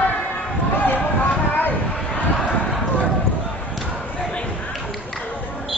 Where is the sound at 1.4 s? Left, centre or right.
Left.